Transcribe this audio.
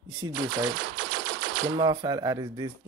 You see this, right? Came off at is this.